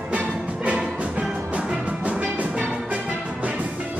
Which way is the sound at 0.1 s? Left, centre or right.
Right.